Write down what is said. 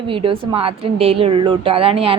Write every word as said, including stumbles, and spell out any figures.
Videos മാത്രമേ എന്റെ കയ്യിലുള്ളൂ കേട്ടോ. അതാണ് ഞാൻ.